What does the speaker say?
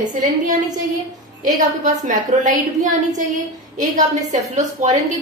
penicillin भी आनी चाहिए, एक आपके पास मैक्रोलाइड भी आनी चाहिए, एक आपने सेफलोस्पोरिन के